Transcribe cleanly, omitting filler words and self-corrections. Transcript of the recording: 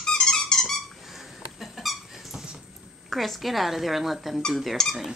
Chris, get out of there and let them do their thing.